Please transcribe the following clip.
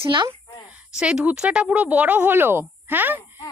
ছিলাম সেই ধুতরাটা পুরো বড় হলো। হ্যাঁ।